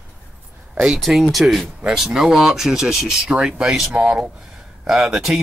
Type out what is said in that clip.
18.2. That's no options. That's just straight base model. The T.